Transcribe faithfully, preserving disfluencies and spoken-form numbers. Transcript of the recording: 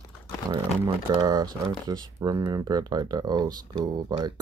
Like, oh my gosh, I just remembered like the old school like.